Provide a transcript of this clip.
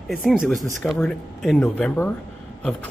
It seems it was discovered in November of